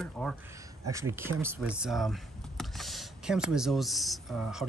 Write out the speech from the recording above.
Or actually comes with those how do